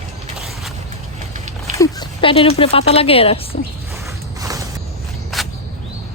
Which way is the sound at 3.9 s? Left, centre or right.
Centre.